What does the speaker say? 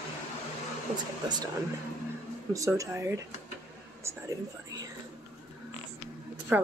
Let's get this done. I'm so tired. It's not even funny. It's probably